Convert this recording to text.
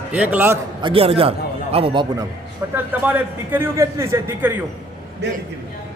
1,11,000 આપો બાપુના. પટેલ, તમારે દીકરીઓ કેટલી છે? દીકરીઓ? બે દીકરીઓ.